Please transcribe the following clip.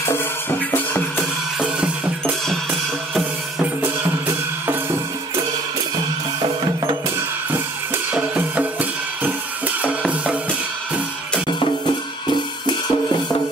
(no speech)